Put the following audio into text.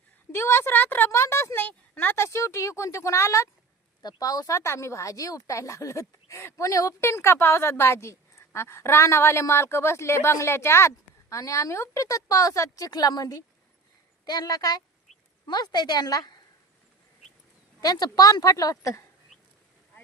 दिवस रात्र बंदच नाही. आणि आता शेवटी इकून तिकून आलात तर पावसात आम्ही भाजी उपटायला लागलो. कोणी उपटीन का पावसात भाजी? रानावाले मालक बसले बंगल्याच्या आत आणि आम्ही उपटीतच पावसात चिखलामध्ये. त्यांना काय मस्त आहे, त्यांना त्यांचं पान फाटलं वाटतं.